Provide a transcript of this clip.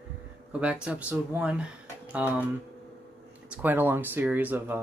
Go back to episode 1. It's quite a long series of